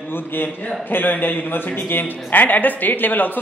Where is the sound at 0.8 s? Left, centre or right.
Left.